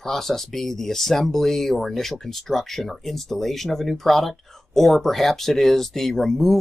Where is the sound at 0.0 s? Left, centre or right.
Centre.